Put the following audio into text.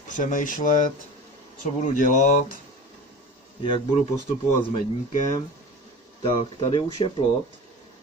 Přemýšlet, co budu dělat, jak budu postupovat s medníkem. Tak tady už je plot.